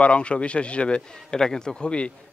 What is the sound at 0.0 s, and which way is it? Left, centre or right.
A man's voice, left.